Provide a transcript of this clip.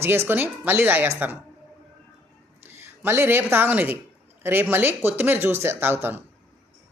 మజ్జిగేసుకొని మళ్ళీ తాగేస్తాను. మళ్ళీ రేపు తాగను ఇది, రేపు మళ్ళీ కొత్తిమీర జ్యూస్ తాగుతాను.